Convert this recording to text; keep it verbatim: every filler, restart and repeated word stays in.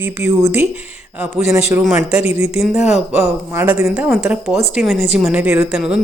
P ಊದಿ ಪೂಜೆನ ಶುರು ಮಾಡ್ತಾರೆ. ಈ ರೀತಿಯಿಂದ ಮಾಡೋದ್ರಿಂದ ಒಂಥರ ಪಾಸಿಟಿವ್ ಎನರ್ಜಿ ಮನೇಲಿ ಇರುತ್ತೆ ಅನ್ನೋದೊಂದು.